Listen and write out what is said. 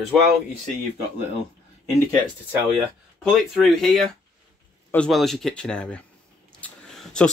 As well, you see you've got little indicators to tell you. Pull it through here, as well as your kitchen area. So.